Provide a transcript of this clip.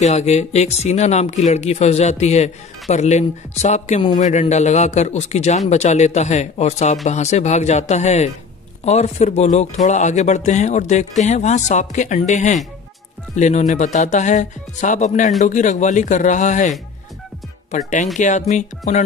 के आगे एक सीना नाम की लड़की फंस जाती है, पर लिन सांप के मुंह में डंडा लगाकर उसकी जान बचा लेता है और सांप वहां से भाग जाता है। और फिर वो लोग थोड़ा आगे बढ़ते हैं और देखते हैं वहां सांप के अंडे हैं। लिन उन्हें बताता है सांप अपने अंडों की रखवाली कर रहा है, पर टैंक के आदमी उन।